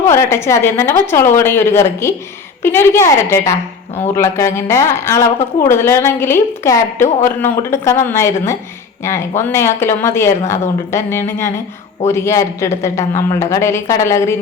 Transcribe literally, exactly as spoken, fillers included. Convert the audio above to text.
പോരാട്ടെ, ഇച്ചിരി അധികം തന്നെ പച്ചമുളക് വേണം ഈ ഒരു കറിക്ക്. പിന്നെ ഒരു ക്യാരറ്റ് കേട്ടാ. ഉരുളക്കിഴങ്ങിന്റെ അളവൊക്കെ കൂടുതലാണെങ്കിൽ ക്യാരറ്റ് ഒരെണ്ണം കൂടി എടുക്കാൻ നന്നായിരുന്നു. ഞാനിപ്പോൾ ഒന്നേ കിലോ മതിയായിരുന്നു. അതുകൊണ്ടിട്ട് തന്നെയാണ് ഞാൻ ഒരു ക്യാരറ്റ് എടുത്തിട്ടാ. നമ്മളുടെ കടയിൽ കടല ഗ്രീൻ.